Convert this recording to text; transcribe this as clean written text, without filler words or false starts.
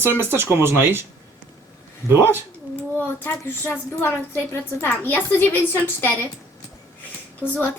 Całe miasteczko można iść. Byłaś? Ło, tak, już raz byłam, jak tutaj pracowałam. Ja 194 zł.